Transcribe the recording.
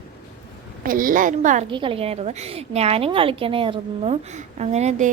എല്ലാവരും പാർക്കിൽ കളിക്കണമായിരുന്നു, ഞാനും കളിക്കണമായിരുന്നു. അങ്ങനെ.